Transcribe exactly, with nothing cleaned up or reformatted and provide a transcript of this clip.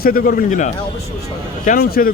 উৎসাহিত করবেন কিনা? কেন উৎসাহিত?